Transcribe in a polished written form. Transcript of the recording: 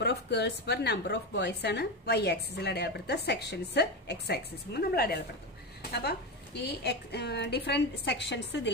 Of girls per number of boys ആണ് Y ആക്സിസിൽ അടയാളപ്പെടുത്തുക. സെക്ഷൻസ് എക്സ് ആക്സിസും നമ്മൾ അടയാളപ്പെടുത്തും. അപ്പം ഈ ഡിഫറെന്റ് സെക്ഷൻസ് ഇതിൽ.